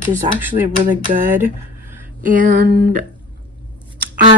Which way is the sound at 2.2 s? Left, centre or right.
Right.